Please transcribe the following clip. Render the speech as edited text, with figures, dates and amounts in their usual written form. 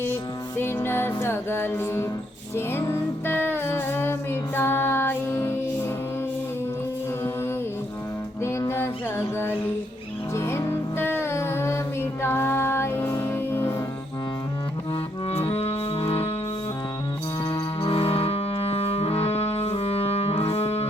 तिन सगली चिंत मिटाई, तिन सगली चिंत मिटाई।